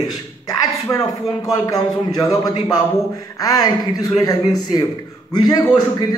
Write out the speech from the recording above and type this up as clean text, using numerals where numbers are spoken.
That's when a phone call comes from Jagapati Babu and Keerthy Suresh has been saved. Vijay goes to Keerthy